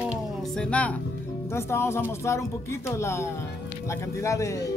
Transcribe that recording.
Cená. Entonces te vamos a mostrar un poquito la cantidad de